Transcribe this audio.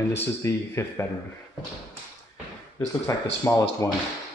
And this is the fifth bedroom. This looks like the smallest one.